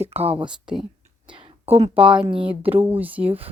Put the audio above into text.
Цікавостей, компанії, друзів.